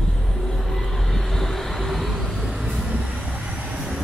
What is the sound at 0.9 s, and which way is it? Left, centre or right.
Vehicle, centre.